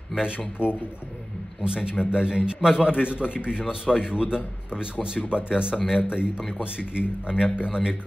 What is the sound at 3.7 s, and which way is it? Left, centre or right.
A man's voice, right.